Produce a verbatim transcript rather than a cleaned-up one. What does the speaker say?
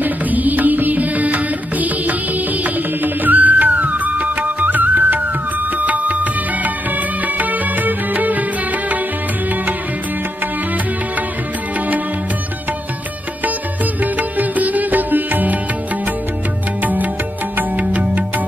പീലി വിടർത്തി.